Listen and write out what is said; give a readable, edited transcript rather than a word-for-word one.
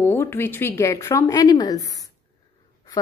Which we get from animals.